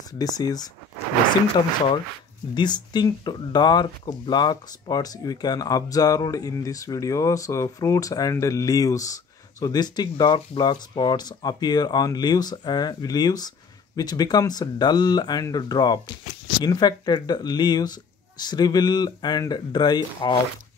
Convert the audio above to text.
Disease. The symptoms are distinct dark black spots you can observe in this video. So fruits and leaves. So distinct dark black spots appear on leaves which becomes dull and drop. Infected leaves shrivel and dry off.